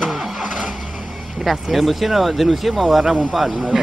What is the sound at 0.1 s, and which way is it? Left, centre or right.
Vehicle, centre.